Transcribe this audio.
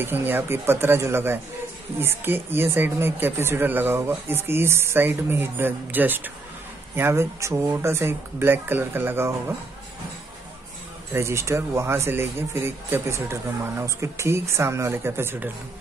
देखेंगे आप, ये पतरा जो लगा है इसके ये साइड में एक कैपेसिटर लगा होगा, इसके इस साइड में ही जस्ट यहाँ पे छोटा सा एक ब्लैक कलर का लगा होगा रजिस्टर, वहाँ से लेके फिर एक कैपेसिटर पे मारना, उसके ठीक सामने वाले कैपेसिटर पे।